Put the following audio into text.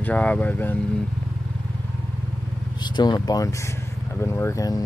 Job, I've been just doing a bunch. I've been working.